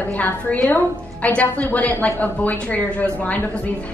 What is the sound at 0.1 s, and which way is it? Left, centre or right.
A woman's voice, centre.